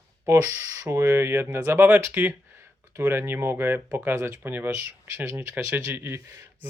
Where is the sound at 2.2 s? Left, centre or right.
Right.